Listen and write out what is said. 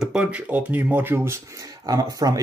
A bunch of new modules from a